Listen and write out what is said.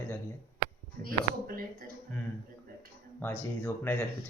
झाली आहे. मी झोपले तरी पण परत बॅटरी. माझी झोप नाही झाली होती.